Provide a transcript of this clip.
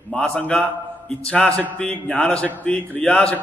మాసంగా ఇచ్ఛాశక్తి, జ్ఞానశక్తి, క్రియాశక్తి.